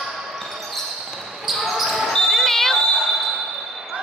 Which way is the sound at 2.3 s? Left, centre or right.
Centre.